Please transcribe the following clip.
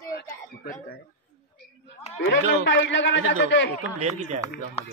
फिर एक लंबा हिट लगाना चाहते थे। एकूण प्लेअर किती आहे ग्राउंडमध्ये?